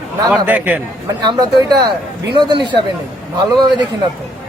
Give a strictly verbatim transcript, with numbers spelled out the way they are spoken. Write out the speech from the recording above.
আবার না, না ভাই, দেখেন। মানে আমরা তো এটা বিনোদন হিসাবে নেই, ভালোভাবে দেখি না তো।